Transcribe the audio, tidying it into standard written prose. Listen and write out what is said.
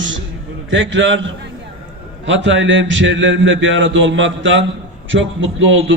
Tekrar Hataylı hemşerilerimle bir arada olmaktan çok mutlu oldum.